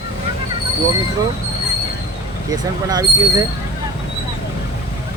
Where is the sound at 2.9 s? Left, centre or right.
Centre.